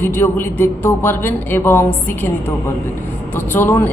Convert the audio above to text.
ভিডিওগুলি দেখতেও পারবেন এবং শিখে নিতেও পারবেন। তো চলুন।